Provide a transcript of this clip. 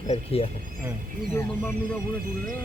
ဖဲခံဂၤ,